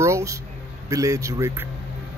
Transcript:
Rose Village.